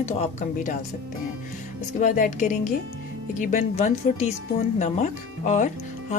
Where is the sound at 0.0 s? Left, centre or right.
Centre.